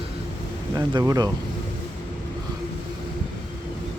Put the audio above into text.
இந்த வீடோ.